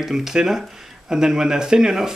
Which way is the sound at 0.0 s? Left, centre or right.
Centre.